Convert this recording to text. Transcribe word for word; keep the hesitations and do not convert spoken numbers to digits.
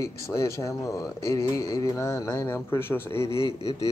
Sledgehammer or eighty-eight, eighty-nine, ninety. I'm pretty sure it's eighty-eight. It did.